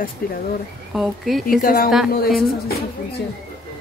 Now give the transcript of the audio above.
Aspiradora. Ok, y cada uno de esos hace su función.